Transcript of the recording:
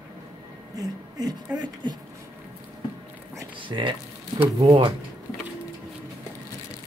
Sit. Good boy.